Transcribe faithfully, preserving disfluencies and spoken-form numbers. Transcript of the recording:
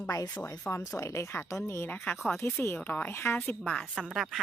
ใบสวยฟอร์มสวยเลยค่ะต้นนี้นะคะ ขอที่ สี่ร้อยห้าสิบ บาทสำหรับ